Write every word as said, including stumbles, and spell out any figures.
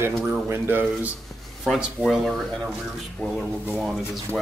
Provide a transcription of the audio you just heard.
And rear windows, front spoiler and a rear spoiler will go on it as well.